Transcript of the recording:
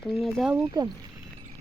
પણ ત્યાં જવું કેમ?